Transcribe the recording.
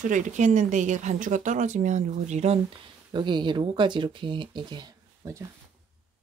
이렇게 했는데 이게 단추가 떨어지면 이걸 이런 여기 이게 로고까지 이렇게 이게 뭐죠?